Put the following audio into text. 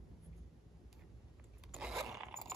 (no speech)